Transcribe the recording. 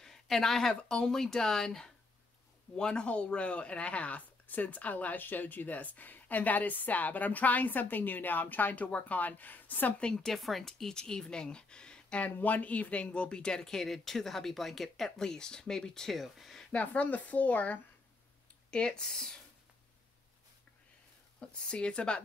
And I have only done one whole row and a half since I last showed you this. And that is sad, but I'm trying something new now. I'm trying to work on something different each evening. And one evening will be dedicated to the Hubby blanket, at least, maybe two. Now from the floor, it's, let's see, it's about